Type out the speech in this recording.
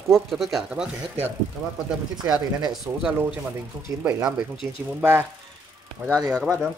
Quốc cho tất cả các bác phải hết tiền. Các bác quan tâm đến chiếc xe thì liên hệ số Zalo trên màn hình 0975 709 943. Ngoài ra thì các bác đăng.